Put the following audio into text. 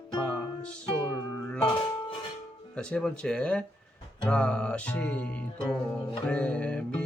파, 솔, 라. 자, 세 번째 라, 시, 도, 레, 미.